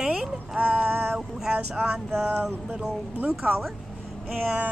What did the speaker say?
Who has on the little blue collar. And